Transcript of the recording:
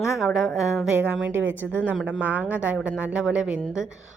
അവിടെ വേകാൻ വേണ്ടി വെച്ചത് നമ്മുടെ മാങ്ങ ദാ ഇവിടെ നല്ലപോലെ വെന്ത്.